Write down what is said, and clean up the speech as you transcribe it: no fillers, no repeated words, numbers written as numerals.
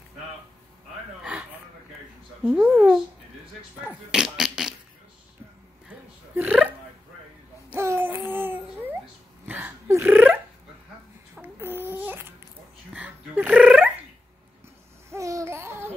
Now, I know on an occasion such as this, it is expected that I be gracious and fulsome in my praise on the wonders of this blessed universe. But have the two of you considered what you were doing to me?